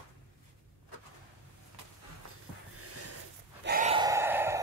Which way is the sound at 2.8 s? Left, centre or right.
Right.